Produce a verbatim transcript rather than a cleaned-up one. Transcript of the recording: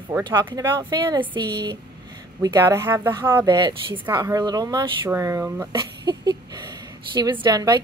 If we're talking about fantasy, we gotta have the Hobbit. She's got her little mushroom. She was done by